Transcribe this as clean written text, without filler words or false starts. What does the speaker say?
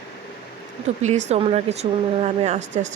তো প্লিজ তোমরা কিছু, আমি আস্তে আস্তে।